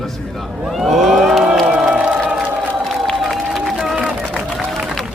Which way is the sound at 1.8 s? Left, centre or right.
Centre.